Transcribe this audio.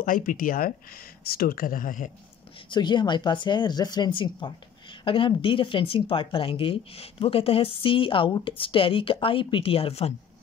IPTR store कर रहा है। सो ये हमारे पास है रेफरेंसिंग पार्ट। अगर हम D referencing part पर आएंगे तो वो कहता है cout asterisk IPTR 1।